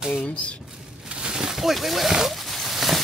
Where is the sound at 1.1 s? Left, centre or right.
Centre.